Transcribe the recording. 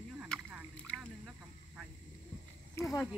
อยู่หั่นข้างหนึ่ง ข้างหนึ่งแล้วก็ไป คือบ่